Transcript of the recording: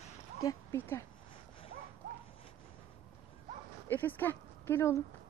Gel Bihter. Efes gel. Gel oğlum.